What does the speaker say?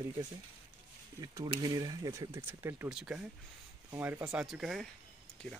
तरीके से ये टूट भी नहीं रहा है, ये देख सकते हैं टूट चुका है। तो हमारे पास आ चुका है कीड़ा।